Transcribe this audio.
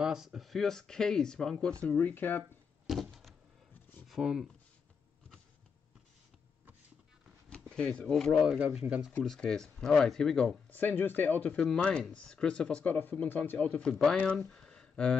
War's fürs Case. Ich mache einen kurzen Recap vom Case. Overall, glaube ich, ein ganz cooles Case. Alright, here we go. St. Juste Auto für Mainz. Christopher Scott auf 25 Auto für Bayern.